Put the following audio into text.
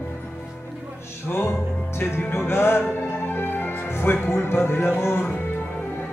Yo te di un hogar, fue culpa del amor.